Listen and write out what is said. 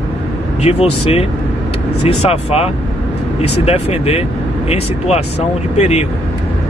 De você se safar e se defender em situação de perigo.